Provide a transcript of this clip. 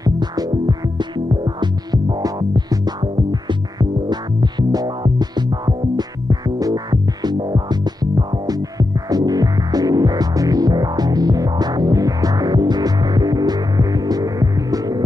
(no speech)